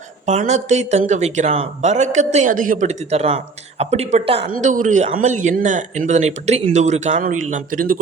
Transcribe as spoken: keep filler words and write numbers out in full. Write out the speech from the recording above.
பணத்தை தங்க வைக்கிறான், பரக்கத்தை அதிகப்படுத்தி தர்றான். அப்படிப்பட்ட அந்த ஒரு அமல் என்ன என்பதனை பற்றி இந்த ஒரு காணொலியில் நாம் தெரிந்து.